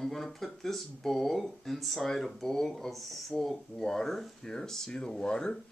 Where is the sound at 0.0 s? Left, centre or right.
Centre.